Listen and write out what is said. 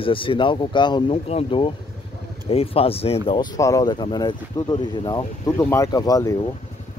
É sinal que o carro nunca andou em fazenda. Olha os farol da caminhonete, tudo original, tudo marca Valeo.